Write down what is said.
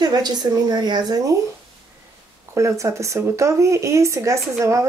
Вече са ми нарязани. Колелцата са готови и сега се залавям.